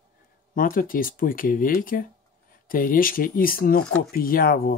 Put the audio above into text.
Matote, jis puikiai veikia. Tai reiškia, jis nukopijavo.